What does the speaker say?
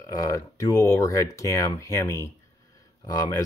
dual overhead cam Hemi as